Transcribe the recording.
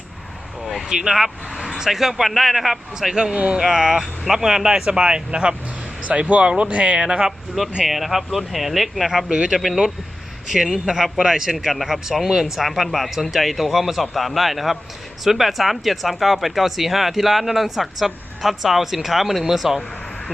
โอ้กิกนะครับ ใส่เครื่องปั่นได้นะครับ ใส่เครื่อง รับงานได้สบายนะครับ ใส่พวกรถแห่นะครับ รถแห่นะครับ รถแห่เล็กนะครับ หรือจะเป็นรถเข็นนะครับ ก็ได้เช่นกันนะครับ 23,000 บาทสนใจโทรเข้ามาสอบถามได้นะครับ 0837398945 ที่ร้านนนันศักดิ์ทัดซาวสินค้ามือหนึ่งมือสอง